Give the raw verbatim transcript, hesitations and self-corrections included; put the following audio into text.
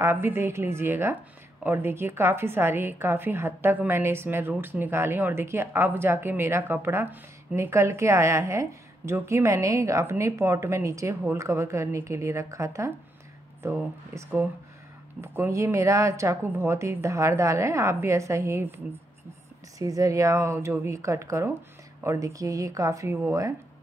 आप भी देख लीजिएगा। और देखिए काफ़ी सारी, काफ़ी हद तक मैंने इसमें रूट्स निकाली और देखिए अब जाके मेरा कपड़ा निकल के आया है, जो कि मैंने अपने पॉट में नीचे होल कवर करने के लिए रखा था। तो इसको ये मेरा चाकू बहुत ही धारदार है, आप भी ऐसा ही सीज़र या जो भी कट करो। और देखिए ये काफ़ी वो है।